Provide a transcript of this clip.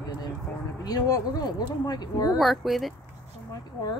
Good in for it. But you know what? We're gonna make it work. We'll work with it. We'll make it work.